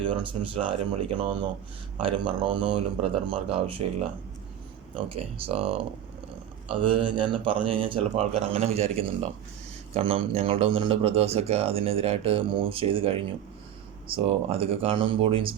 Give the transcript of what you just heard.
Deliverance minister ആരും വിളിക്കണമെന്നോ ആരും വരണമെന്നോ പോലും ബ്രദർമാർക്ക് ആവശ്യമില്ല. ഓക്കെ, സോ അത് ഞാൻ പറഞ്ഞു കഴിഞ്ഞാൽ ചിലപ്പോൾ ആൾക്കാർ അങ്ങനെ വിചാരിക്കുന്നുണ്ടാവും. കാരണം ഞങ്ങളുടെ ഒന്ന് രണ്ട് ബ്രദേഴ്സൊക്കെ അതിനെതിരായിട്ട് മൂവ് ചെയ്ത് കഴിഞ്ഞു. സോ അതൊക്കെ കാണുമ്പോൾ.